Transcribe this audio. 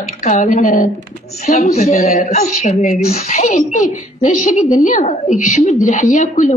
Qqaren ṣṣḥab udrar, s teqbaylit. Ṣṣeḥ, d acu i d-nniɣ, yekcem-d leḥya, kul